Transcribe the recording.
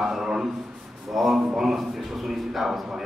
वातावरण बनोस्, त्यसको सुनिश्चितता होस् भनेर।